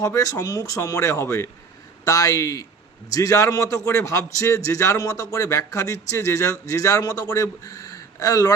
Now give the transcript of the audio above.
হবে, সম্মুখ সমরে হবে। তাই যে যার মতো করে ভাবছে, যে যার মতো করে ব্যাখ্যা দিচ্ছে, যে যার মতো করে।